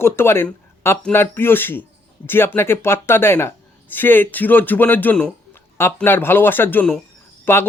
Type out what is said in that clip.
করতে পারেন আপনার প্রিয়সী যে আপনাকে পাত্তা দেয় না, সে চিরজীবনের জন্য আপনার ভালোবাসার জন্য পাগল।